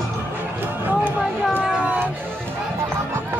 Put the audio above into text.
Oh my gosh.